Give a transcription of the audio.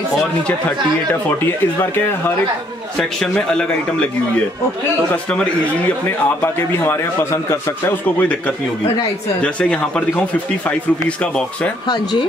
और नीचे 38 है, 40 है। इस बार क्या है, हर एक सेक्शन में अलग आइटम लगी हुई है, तो कस्टमर इजीली अपने आप आके भी हमारे यहाँ पसंद कर सकता है, उसको कोई दिक्कत नहीं होगी। Right sir. जैसे यहाँ पर दिखाऊं 55 रुपीज का बॉक्स है। हाँ जी।